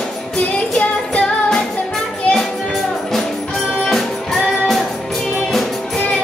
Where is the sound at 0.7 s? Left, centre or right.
Left.